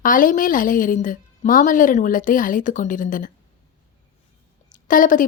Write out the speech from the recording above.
அலைமேல் அலை எறிந்து மாமல்லரின் உள்ளத்தை அழைத்து கொண்டிருந்தன. தளபதி